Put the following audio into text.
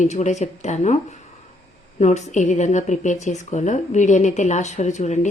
గురించి కూడా చెప్తాను. నోట్స్ ఏ విధంగా ప్రిపేర్ చేసుకోవాలో వీడియోని అయితే లాస్ట్ వరకు చూడండి.